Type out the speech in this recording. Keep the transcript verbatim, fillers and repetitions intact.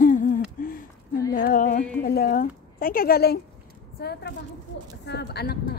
Hello. Hello. Saan ka galing? Sa trabaho po, sa anak ng